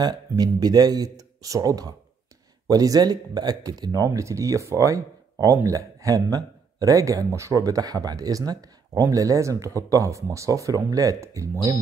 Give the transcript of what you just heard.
من بداية صعودها. ولذلك بأكد إن عملة ال EFI عملة هامة، راجع المشروع بتاعها بعد إذنك، عملة لازم تحطها في مصاف العملات المهمة.